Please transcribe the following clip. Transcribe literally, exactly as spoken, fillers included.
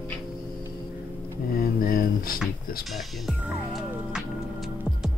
And then sneak this back in here.